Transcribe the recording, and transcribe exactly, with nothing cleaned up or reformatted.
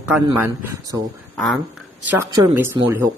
Man, so ang structure mismo lihok.